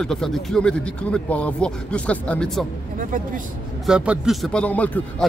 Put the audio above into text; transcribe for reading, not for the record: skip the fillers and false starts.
Je dois faire des kilomètres et des kilomètres pour avoir ne serait-ce un médecin. Il n'y a même pas de bus. C'est pas de bus, c'est pas normal qu'à